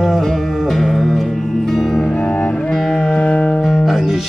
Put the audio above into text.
Они.